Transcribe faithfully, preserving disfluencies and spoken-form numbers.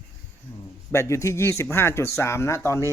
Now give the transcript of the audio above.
แบตอยู่ที่ ยี่สิบห้าจุดสาม นะตอนนี้